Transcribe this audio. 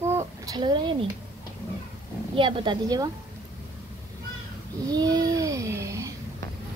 अच्छा लग रहा है या नहीं, ये आप बता दीजिएगा। ये।